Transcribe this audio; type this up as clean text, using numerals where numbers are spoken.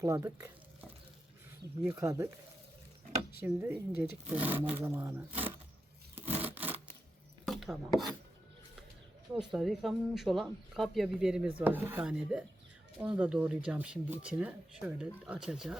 Yıkadık. Yıkadık. Şimdi incecik doğrama zamanı. Tamam. Dostlar, yıkanmış olan kapya biberimiz var bir tane de. Onu da doğrayacağım şimdi içine. Şöyle açacağım.